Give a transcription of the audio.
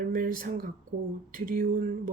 갈멜산 같고 드리운.